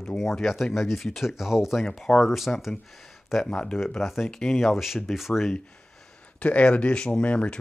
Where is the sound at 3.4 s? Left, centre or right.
Centre.